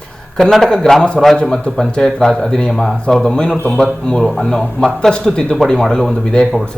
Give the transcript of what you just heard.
ಕರ್ನಾಟಕ ಗ್ರಾಮ ಸ್ವರಾಜ್ ಮತ್ತು ಪಂಚಾಯತ್ ರಾಜ್ ಅಧಿನಿಯಮ 1993 ಅನ್ನು ಮತ್ತಷ್ಟು ತಿದ್ದುಪಡಿ ಮಾಡಲು ಒಂದು ವಿಧೇಯಕ.